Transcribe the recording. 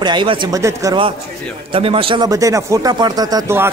આપણે આવ્યા છે મદદ કરવા. તમે માશાલ્લાહ બધાના ફોટા પાડતા હતા, તો આ.